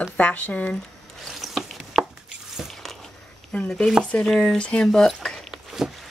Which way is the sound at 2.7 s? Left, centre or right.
Centre.